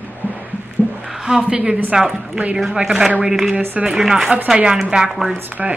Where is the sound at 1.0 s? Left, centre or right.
Centre.